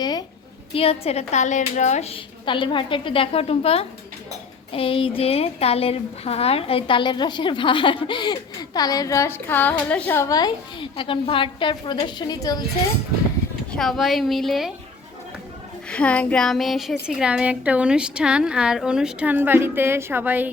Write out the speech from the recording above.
কি হচ্ছে এটা? তালের রস। তালের ভাঁড়টা একটু দেখাও টুম্পা। এই যে তালের ভাঁড়, এই তালের রসের ভাঁড়, তালের রস খাওয়া হলো সবাই। এখন ভাঁড়টার প্রদর্শনী চলছে সবাই মিলে। হ্যাঁ, গ্রামে এসেছি, গ্রামে একটা অনুষ্ঠান, আর অনুষ্ঠান বাড়িতে সবাই।